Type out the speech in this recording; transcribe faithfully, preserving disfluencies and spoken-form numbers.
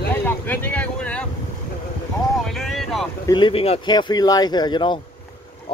He living a carefree life here, you know.